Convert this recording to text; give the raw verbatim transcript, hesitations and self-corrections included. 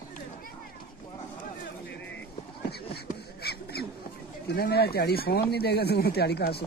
किन्ने मेरा दिहाड़ी फोन नहीं देगा तू दिहाड़ी कर।